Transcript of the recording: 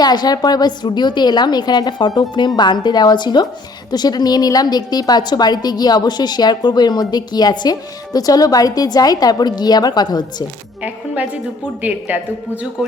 আসার পর এবার স্টুডিওতে এলাম, এখানে একটা ফটো ফ্রেম বানতে দেওয়া ছিল, তো সেটা নিয়ে নিলাম। দেখতেই পাচ্ছ, বাড়িতে গিয়ে অবশ্যই শেয়ার করবো এর মধ্যে কি আছে। তো চলো বাড়িতে যাই, তারপর গিয়ে আবার কথা হচ্ছে। এখন বাজে দুপুর 1:30, তো পুজো।